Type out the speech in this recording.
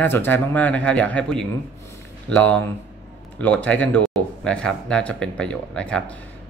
น่าสนใจมากๆนะครับ อยากให้ผู้หญิง ลอง โหลดใช้กันดูนะครับ น่าจะเป็นประโยชน์นะครับ